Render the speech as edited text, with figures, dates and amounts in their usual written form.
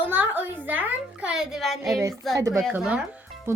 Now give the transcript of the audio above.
Onlar o yüzden karadivenlerimizi Evet, hadi bakalım.